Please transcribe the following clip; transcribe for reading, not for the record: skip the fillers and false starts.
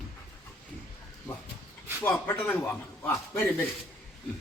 വാ വാ, പെട്ടെന്ന് വാ വാ, വരും വരും.